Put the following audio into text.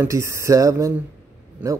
27. Nope.